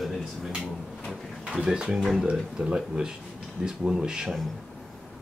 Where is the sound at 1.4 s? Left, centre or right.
Centre.